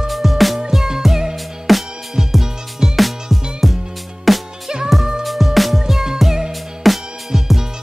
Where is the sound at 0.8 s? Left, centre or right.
Centre.